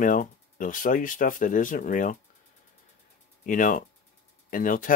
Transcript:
They'll sell you stuff that isn't real, you know, and they'll tell